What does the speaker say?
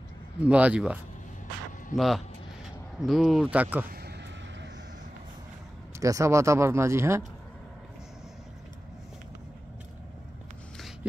वाह जी वाह, वाह, दूर तक कैसा वातावरण है जी, हैं।